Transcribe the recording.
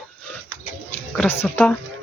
Красота.